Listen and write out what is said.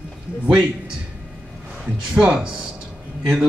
Wait and trust in the